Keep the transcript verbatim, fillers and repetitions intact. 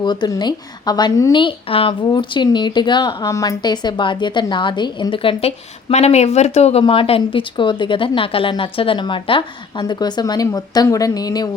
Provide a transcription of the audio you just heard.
పోతున్నాయి. అవన్నీ ఊడ్చి నీట్గా మంటేసే బాధ్యత నాది. ఎందుకంటే మనం ఎవరితో ఒక మాట అనిపించుకోవద్దు కదా, నాకు అలా నచ్చదనమాట. అందుకోసమని మొత్తం కూడా నేనే.